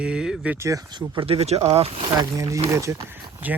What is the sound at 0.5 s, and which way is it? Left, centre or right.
Speech, right.